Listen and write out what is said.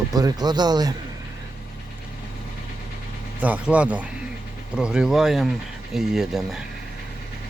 Перекладали. Так, ладно, прогріваємо і їдемо.